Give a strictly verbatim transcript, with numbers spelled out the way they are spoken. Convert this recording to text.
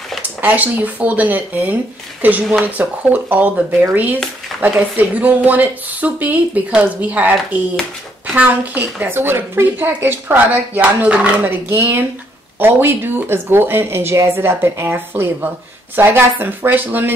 Actually, you're folding it in because you want it to coat all the berries. Like I said, you don't want it soupy because we have a pound cake that's so with a prepackaged product, y'all know the name of the game. All we do is go in and jazz it up and add flavor. So I got some fresh lemon.